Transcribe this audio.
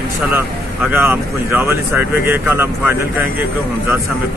इंशाल्लाह अगर हम खुंजराब वाली साइड पे गए, कल हम फाइनल करेंगे कि हुंजा से हमें।